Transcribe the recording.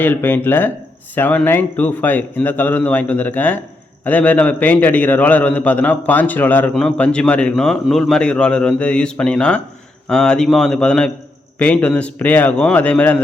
Royal பெயிண்டில் 7925 இந்த colour வந்து வாங்கிட்டு வந்திருக்கேன். அதேமாதிரி நம்ம பெயிண்ட் அடிக்கிற ரோலர் வந்து பார்த்தோன்னா பாஞ்ச் ரோலர் இருக்கணும், பஞ்சு மாதிரி இருக்கணும். நூல் மாதிரி ரோலர் வந்து யூஸ் பண்ணிங்கன்னா அதிகமாக வந்து பார்த்தோன்னா பெயிண்ட் வந்து ஸ்ப்ரே ஆகும். அதேமாதிரி அந்த